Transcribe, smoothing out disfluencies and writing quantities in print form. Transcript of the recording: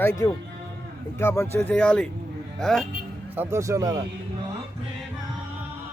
Thank you. ఇంకా మంచిగా చేయాలి. సంతోషం నాన్న.